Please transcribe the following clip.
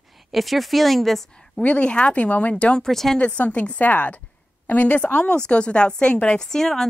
If you're feeling this really happy moment, don't pretend it's something sad. I mean, this almost goes without saying, but I've seen it on